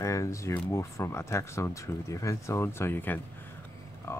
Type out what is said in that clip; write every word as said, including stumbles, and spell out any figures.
Ends, you move from attack zone to defense zone, so you can uh,